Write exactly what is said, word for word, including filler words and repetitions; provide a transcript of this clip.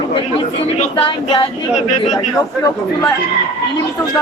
Biz elimizden geldiği kadarıyla yok yoksula elimizi uzat.